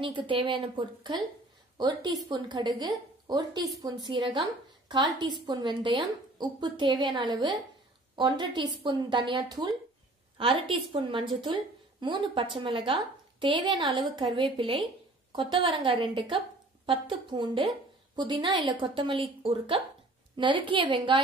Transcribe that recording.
சட்னிக்கு தேவையான பொருட்கள்: 1 டீஸ்பூன் கடுகு, 1 டீஸ்பூன் சீரகம், 1/4 டீஸ்பூன் வெந்தயம், உப்பு தேவையான அளவு, 1.5 டீஸ்பூன் தனியாத்தூள், 1/2 டீஸ்பூன் மஞ்சத்தூள், 3 பச்சை மிளகாய், தேவையான அளவு கருவேப்பிலை, கொத்தவரங்காய் 2 கப், 10 பூண்டு, புதினா இல்லை கொத்தமல்லி 1 கப், நறுக்கிய வெங்காயம்.